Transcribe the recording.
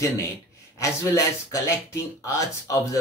Internet, as well as collecting Earth's observations.